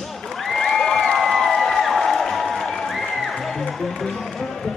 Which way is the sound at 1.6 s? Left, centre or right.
Centre.